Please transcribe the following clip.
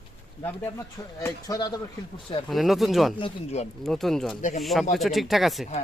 গাভীটা আপনার 6 দাঁতের খিল ফুটছে আর কি। মানে নতুন জোয়ান। নতুন জোয়ান। নতুন জোয়ান। দেখেন, লম্বা দেখেন। সবকিছু ঠিকঠাক আছে। হ্যাঁ।